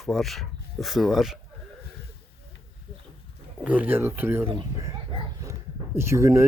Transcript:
Var, ısı var. Gölgede oturuyorum. 2 gün.